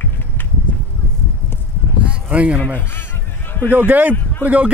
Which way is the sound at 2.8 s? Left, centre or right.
Left.